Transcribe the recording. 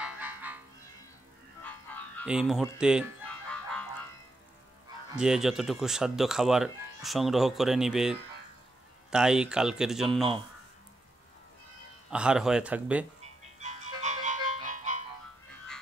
এই মুহূর্তে যে যতটুকু সাধ্য খাবার সংগ্রহ করে নিবে তাই কালকের জন্য আহার হয়ে থাকবে।